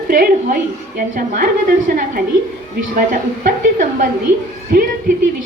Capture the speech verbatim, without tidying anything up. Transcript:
Fred Hoyle यांच्या मार्गदर्शनाखाली विश्वाच्या उत्पत्ती संबंधी स्थिर स्थिती.